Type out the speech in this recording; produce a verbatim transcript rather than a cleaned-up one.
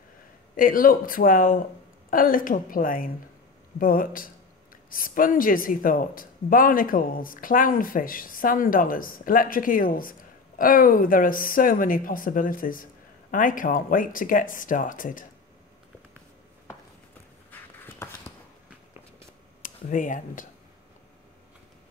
It looked, well, a little plain, but sponges, he thought, barnacles, clownfish, sand dollars, electric eels. Oh, there are so many possibilities. I can't wait to get started. The end.